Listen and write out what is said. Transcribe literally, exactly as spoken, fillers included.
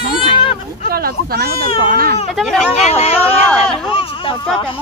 Có là tôi nó có được bỏ nè. Cái trong này.